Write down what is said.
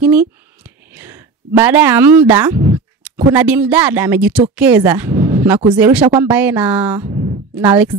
Lakini baada ya muda kuna bimdada amejitokeza na kudhihirisha kwamba yeye na Alex.